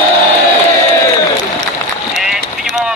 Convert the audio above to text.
次も。